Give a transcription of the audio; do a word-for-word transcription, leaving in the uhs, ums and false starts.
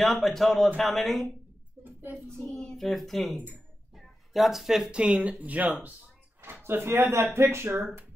Jump a total of how many? Fifteen. fifteen. That's fifteen jumps. So if you have that picture,